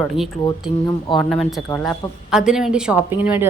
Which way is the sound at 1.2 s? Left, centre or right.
Centre.